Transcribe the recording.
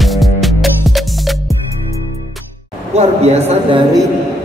Luar biasa dari